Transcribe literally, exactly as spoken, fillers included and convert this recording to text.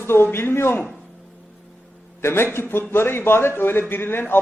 O bilmiyor mu? Demek ki putlara ibadet öyle birilerinin.